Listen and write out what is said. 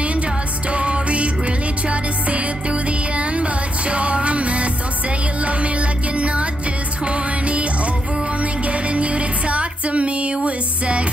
Change our story. Really try to see it through the end, but you're a mess. Don't say you love me like you're not just horny. Over only getting you to talk to me was sex.